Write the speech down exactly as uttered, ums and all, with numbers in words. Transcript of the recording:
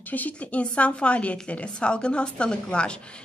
Çeşitli insan faaliyetleri, salgın hastalıklar,